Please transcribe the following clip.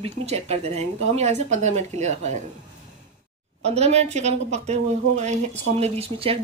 बीच में चेक करते रहेंगे। तो हम यहाँ से 15 मिनट के लिए रख रहे हैं। 15 मिनट चिकन को पकते हुए हो गए हैं। इसको हमने बीच में चेक।